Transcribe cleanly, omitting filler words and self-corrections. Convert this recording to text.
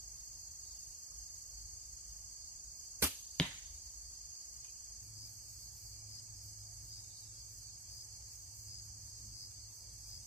(no speech)